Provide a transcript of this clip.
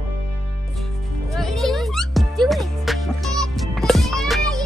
Do it.